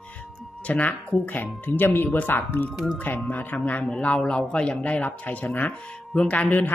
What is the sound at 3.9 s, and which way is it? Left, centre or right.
Speech, left.